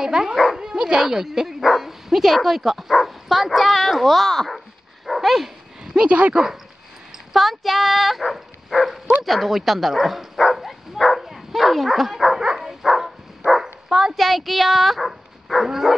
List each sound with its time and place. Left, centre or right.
0.0 s speech: centre
0.6 s dog: centre
1.0 s speech: centre
5.0 s dog: centre
6.0 s speech: right
7.3 s speech: centre
10.3 s dog: centre
12.4 s dog: centre
13.5 s bow-wow: centre
14.1 s speech: centre